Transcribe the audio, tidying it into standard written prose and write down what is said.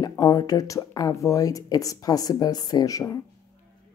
Order to avoid its possible seizure.